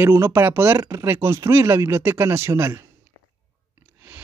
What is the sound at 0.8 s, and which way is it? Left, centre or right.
Speech, right.